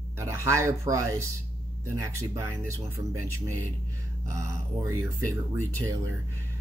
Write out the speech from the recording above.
at a higher price than actually buying this one from Benchmade or your favorite retailer.